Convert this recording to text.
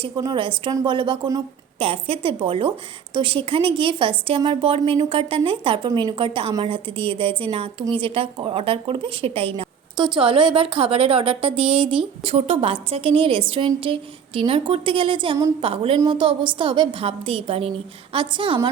কোনো রেস্টুরেন্ট বলো বা কোনো ক্যাফেতে বলো, তো সেখানে গিয়ে ফার্স্টে আমার বর মেনু কার্ডটা নেয়, তারপর মেনু কার্ডটা আমার হাতে দিয়ে দেয় যে না, তুমি যেটা অর্ডার করবে সেটাই না। তো চলো এবার খাবারের অর্ডারটা দিয়েই দিই। ছোটো বাচ্চাকে নিয়ে রেস্টুরেন্টে ডিনার করতে গেলে যে এমন পাগলের মতো অবস্থা হবে ভাবতেই পারিনি। আচ্ছা, আমার।